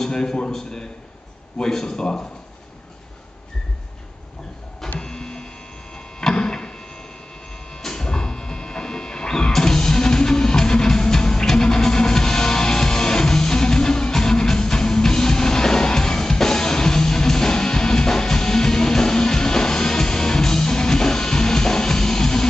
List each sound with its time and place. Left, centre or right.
0.0 s a man's voice: centre
5.0 s printer: centre
6.3 s a sound: centre
7.7 s music: centre